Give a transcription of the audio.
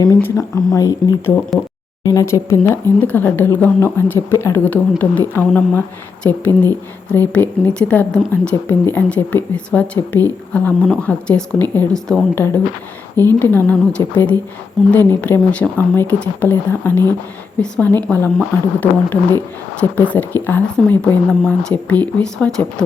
ప్రేమించిన అమ్మాయి నీతో అయినా చెప్పిందా, ఎందుకు అలా డల్గా ఉన్నావు అని చెప్పి అడుగుతూ ఉంటుంది. అవునమ్మా చెప్పింది, రేపే నిశ్చితార్థం అని చెప్పింది అని చెప్పి విశ్వ చెప్పి వాళ్ళ అమ్మను హగ్ చేసుకుని ఏడుస్తూ ఉంటాడు. ఏంటి నాన్న నువ్వు చెప్పేది, ముందే నీ ప్రేమ విషయం అమ్మాయికి చెప్పలేదా అని విశ్వాని వాళ్ళమ్మ అడుగుతూ ఉంటుంది. చెప్పేసరికి ఆలస్యమైపోయిందమ్మా అని చెప్పి విశ్వ చెప్తూ.